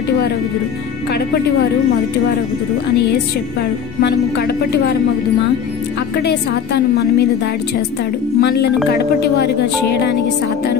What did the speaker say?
వారగుదురు, కడపటి వారు మొదటి వారగుదురు అని యేసు చెప్పాడు. మనము కడపటి వారమగుదుమా? అక్కడే సాతాను మన మీద దాడి చేస్తాడు. మనలను కడపటి వారుగా చేయడానికి సాతాను.